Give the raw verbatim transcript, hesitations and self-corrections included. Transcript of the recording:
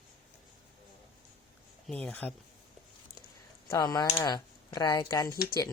นี่นะครับ ต่อมารายการที่เจ็ด